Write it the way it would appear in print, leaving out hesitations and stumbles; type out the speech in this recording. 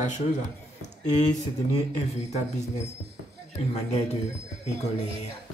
La chose et c'est devenu un véritable business, une manière de rigoler.